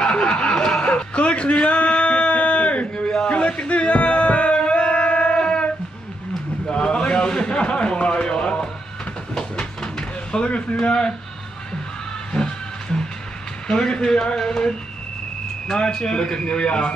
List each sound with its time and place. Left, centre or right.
0.0 s snicker: left
0.8 s a sound: left
3.3 s music: left
6.7 s a sound: left
10.8 s a man's voice: left
12.3 s music: left
13.7 s speech: centre
15.8 s a man's voice: left